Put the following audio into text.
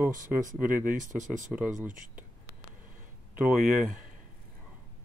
Sve vrijede isto, sve su različite. To je.